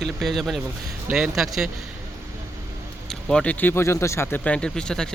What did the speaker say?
পেয়ে যাবেন এবং লেন্থ থাকছে 43 পর্যন্ত, সাথে প্যান্টের পিসটা থাকছে।